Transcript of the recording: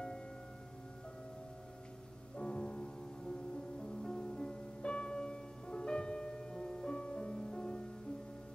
(no speech)